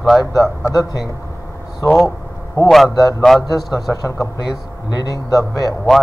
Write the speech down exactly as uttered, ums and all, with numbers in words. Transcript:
Describe the other thing. So who are the largest construction companies leading the way? Why?